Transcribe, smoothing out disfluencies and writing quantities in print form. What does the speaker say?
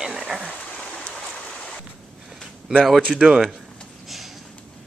In there. Now what you doing?